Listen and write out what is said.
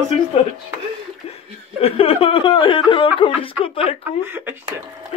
Asi stačí. Jede velkou diskotéku. Ještě.